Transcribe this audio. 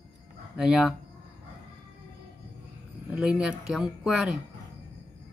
Đây nha. Lấy nét kém quá đây.